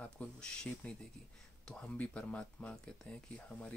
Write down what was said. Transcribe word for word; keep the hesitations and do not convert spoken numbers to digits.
आपको वो शेप नहीं देगी। तो हम भी परमात्मा कहते हैं कि हमारी।